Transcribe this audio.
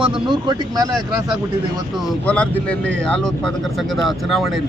ಒಂದು 100 ಕೋಟಿಗೆ ಮೇಲೆ ಕ್ರಾಸ್ ಆಗ್ಬಿಟ್ಟಿದೆ ಇವತ್ತು ಕೋಲಾರ ಜಿಲ್ಲೆಯಲ್ಲಿ ಹಾಲು ಉತ್ಪಾದಕರ ಸಂಘದ ಚುನಾವಣೆಯಲ್ಲಿ.